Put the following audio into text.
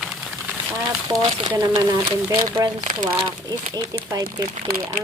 Tapos, ito naman natin, Bear Brand Swak is 85.50 ang